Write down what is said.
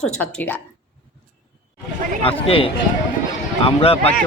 ছাত্রীরা। আজকে আমরা পাচ্ছি।